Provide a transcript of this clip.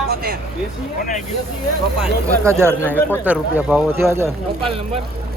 1071 રૂપિયા ભાવો થયા છે.